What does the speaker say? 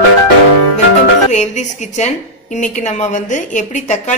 Welcome to Revathi's kitchen. இன்னைக்கு நம்ம எப்படி தக்காளி